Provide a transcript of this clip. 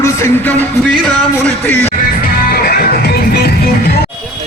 సింగం శ్రీరాముని.